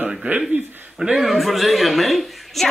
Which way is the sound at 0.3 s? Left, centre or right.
Right.